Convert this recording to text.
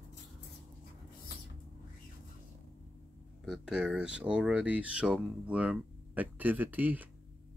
But there is already some worm activity.